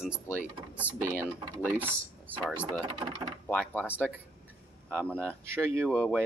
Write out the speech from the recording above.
Plates being loose as far as the black plastic, I'm gonna show you a way.